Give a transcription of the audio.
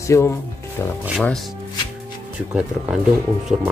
Kalsium di dalam kamas juga terkandung unsur.